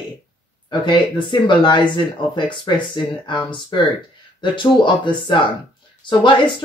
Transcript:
Okay, the symbolizing of expressing spirit. The two of the sun. So what is